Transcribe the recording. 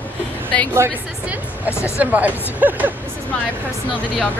Thank you, assistant. Assistant vibes. This is my personal videographer.